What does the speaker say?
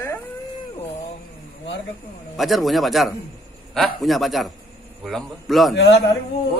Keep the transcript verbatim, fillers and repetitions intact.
Pacar punya pacar? Hah? Punya pacar? Belum, Bang. Belum. Ya dari.